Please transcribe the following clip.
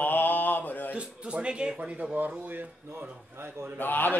No, pero. ¿Tus neque? Juanito Covarrubia. No, nada de Cobreloa. No, pero.